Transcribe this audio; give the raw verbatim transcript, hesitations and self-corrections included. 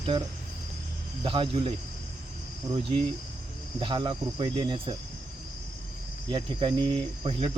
तर दहा जुलै रोजी दहा लाख रुपये देण्याचं या ठिकाणी पहिलं.